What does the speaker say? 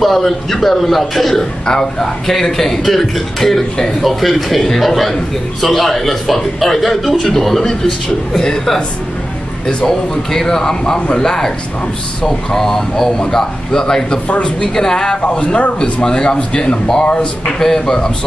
Battling Al Qaeda. Qaeda Kane. Qaeda Kane. Oh, Qaeda Kane. All right. So, all right, let's fuck it. All right, go ahead, do what you're doing. Let me just chill. It's over, Qaeda. I'm relaxed. I'm so calm. Oh my God. Like the first week and a half, I was nervous, my nigga. I was getting the bars prepared, but I'm so